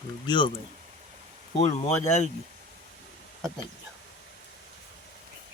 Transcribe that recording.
ગયો ભાઈ, ફૂલ મોજ આવી ગઈ, ખતાઈ ગયો.